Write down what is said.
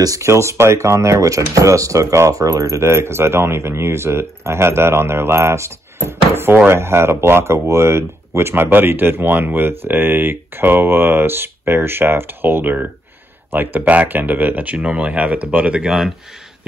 This Killspike on there, which I just took off earlier today because I don't even use it. I had that on there last. Before I had a block of wood, which my buddy did one with a Koa spare shaft holder, like the back end of it that you normally have at the butt of the gun.